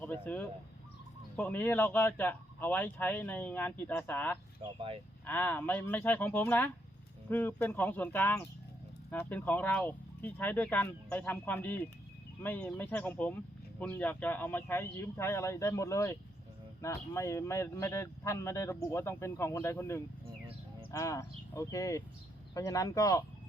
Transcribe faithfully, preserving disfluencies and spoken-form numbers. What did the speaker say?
ก็ไปซื้อ พวกนี้เราก็จะเอาไว้ใช้ในงานจิตอาสา ต่อไป อ่า ไม่ไม่ใช่ของผมนะ คือเป็นของส่วนกลางนะเป็นของเราที่ใช้ด้วยกันไปทำความดี ไม่ไม่ใช่ของผม คุณอยากจะเอามาใช้ยืมใช้อะไรได้หมดเลยนะไม่ไม่ไม่ได้ท่านไม่ได้ระบุว่าต้องเป็นของคนใดคนหนึ่ง อืมอืม อ่าโอเค เพราะฉะนั้นก็